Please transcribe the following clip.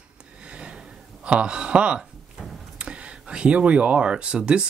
Aha! Here we are. So this